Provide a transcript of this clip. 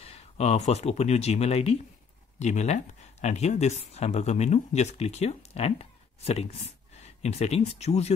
First open your Gmail ID, Gmail app, and here this hamburger menu, just click here and settings. In settings, choose your